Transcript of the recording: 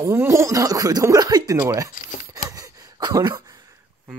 重っな、これどんぐらい入ってんのこれ。この。